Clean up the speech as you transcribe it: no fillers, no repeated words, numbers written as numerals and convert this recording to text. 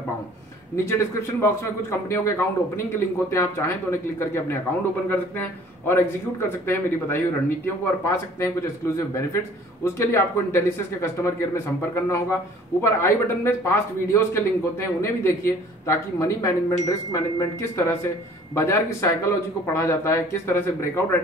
पाऊँ। नीचे description box में कुछ कंपनियों के अकाउंट ओपनिंग के लिंक होते हैं, आप चाहें तो उन्हें क्लिक करके अपने अकाउंट ओपन कर सकते हैं और एग्जीक्यूट कर सकते हैं मेरी बताई हुई रणनीतियों को और पा सकते हैं कुछ एक्सक्लूसिव बेनिफिट्स। उसके लिए आपको इंटेलिसिस के कस्टमर केयर में संपर्क करना होगा। ऊपर आई बटन में पास्ट वीडियोस के लिंक होते हैं, उन्हें भी देखिए ताकि money management, risk management, किस तरह से बाजार की साइकोलॉजी को पढ़ा जाता है, किस तरह से ब्रेकआउट।